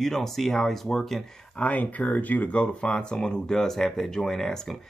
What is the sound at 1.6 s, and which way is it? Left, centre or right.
Speech, left.